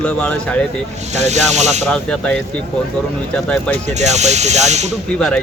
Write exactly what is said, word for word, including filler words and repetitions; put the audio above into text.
मुलं बाळं शाळेत आहे, शाळेत आम्हाला त्रास देत आहेत की फोन करून विचारताय, पैसे द्या, पैसे द्या. आणि कुठून फी भरायची?